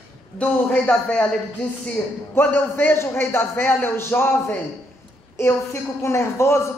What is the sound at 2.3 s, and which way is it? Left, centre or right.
A man's voice, left.